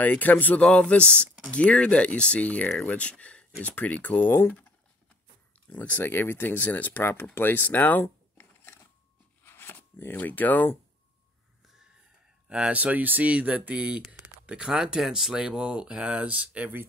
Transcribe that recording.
It comes with all this gear that you see here, which is pretty cool. It looks like everything's in its proper place now. There we go. So you see that the contents label has